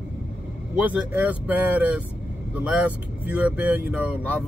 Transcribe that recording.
Wasn't as bad as the last few have been. You know, a lot of